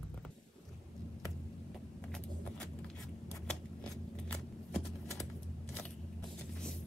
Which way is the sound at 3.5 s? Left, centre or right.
Centre.